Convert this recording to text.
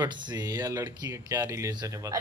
से या लड़की का क्या रिलेशन है?